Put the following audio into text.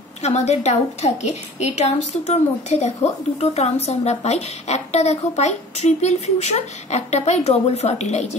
আমাদের ডাউট থাকে এই টার্মস দুটোর মধ্যে। দেখো, দুটো টার্মস আমরা পাই, একটা দেখো পাই ট্রিপল ফিউশন, একটা পাই ডবল ফার্টিলাইজেশন।